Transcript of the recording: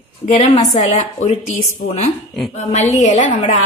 Garam masala 1 teaspoon, മല്ലിയില നമ്മുടെ.